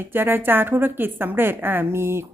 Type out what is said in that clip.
เจรจาธุรกิจสำเร็จมี